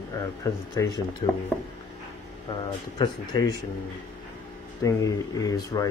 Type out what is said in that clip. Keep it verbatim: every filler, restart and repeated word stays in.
Uh, presentation to uh, the presentation thingy is right.